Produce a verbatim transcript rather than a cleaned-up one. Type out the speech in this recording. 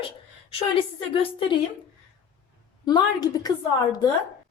Şöyle size göstereyim. Nar gibi kızardı.